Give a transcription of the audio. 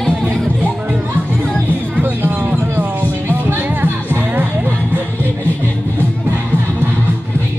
She's putting all her all into it. Yeah.